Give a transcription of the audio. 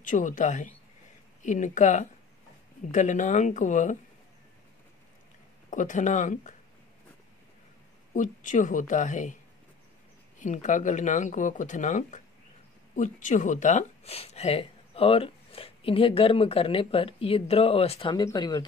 होता है। इनका गलनांक व क्वथनांक उच्च होता है। इनका गलनांक व क्वथनांक उच्च होता है और इन्हें गर्म करने पर ये द्रव अवस्था में परिवर्तित।